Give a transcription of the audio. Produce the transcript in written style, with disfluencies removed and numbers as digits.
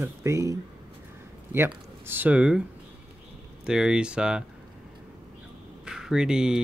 It be? Yep, so there is a pretty